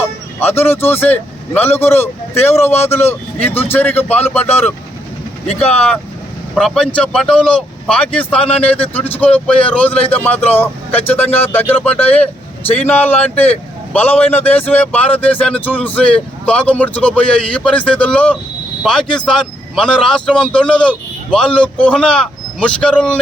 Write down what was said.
అదును చూసి నలుగురు తీవ్రవాదులు ఈ దుశ్చర్యకు పాల్పడ్డారు. ఇక ప్రపంచ పటంలో పాకిస్తాన్ అనేది తుడుచుకోపోయే రోజులైతే మాత్రం ఖచ్చితంగా దగ్గర పడ్డాయి. చైనా లాంటి బలమైన దేశమే భారతదేశాన్ని చూసి తోక ముడుచుకోపోయే ఈ పరిస్థితుల్లో పాకిస్తాన్ మన రాష్ట్రం అంత ఉండదు. వాళ్ళు కుహన ముష్కరుల్ని.